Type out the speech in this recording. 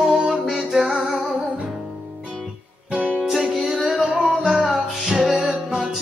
Hold me down. Taking it all, I've shed my